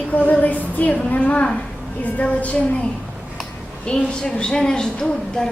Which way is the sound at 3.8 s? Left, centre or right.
Centre.